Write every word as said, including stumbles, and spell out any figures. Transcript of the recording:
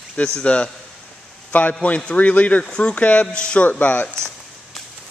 This is a five point three liter crew cab short box.